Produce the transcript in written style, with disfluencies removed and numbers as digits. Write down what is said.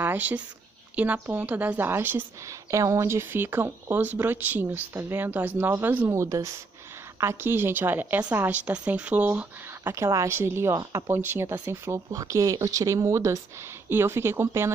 Hastes, e na ponta das hastes é onde ficam os brotinhos, tá vendo? As novas mudas. Aqui, gente, olha, essa haste tá sem flor, aquela haste ali, ó, a pontinha tá sem flor, porque eu tirei mudas e eu fiquei com pena.